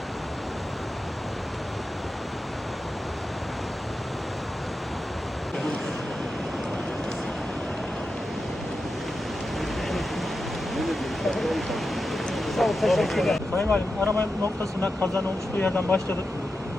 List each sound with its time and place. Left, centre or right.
10.8 s a sound: centre
12.5 s vehicle: centre
13.6 s speech: left